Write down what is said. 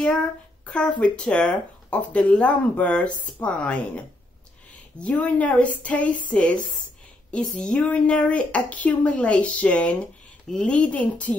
Curvature of the lumbar spine. Urinary stasis is urinary accumulation leading to